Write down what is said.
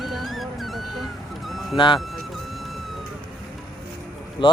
না।